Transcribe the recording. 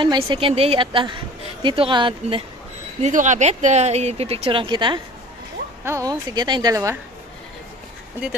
My second day at dito ka, Beth, ipipicturean kita. Oo, sige, tayong dalawa. Andito.